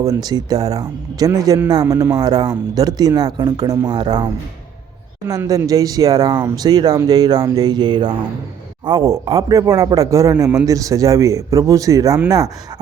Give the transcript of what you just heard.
સીતારામ, જન જનના મનમાં રામ, ધરતીના કણકણમાં રામ. નંદન જય સિયા રામ, શ્રી રામ જય રામ જય જય રામ. આવો આપણે પણ આપણા ઘર અને મંદિર સજાવીએ પ્રભુ શ્રી રામના.